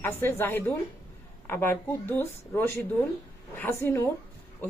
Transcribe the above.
আছে জাহিদুল, আবার কুদ্দুস, রশিদুল, হাসিনুর।